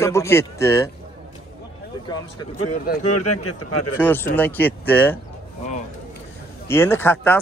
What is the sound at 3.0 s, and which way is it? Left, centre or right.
Speech, left.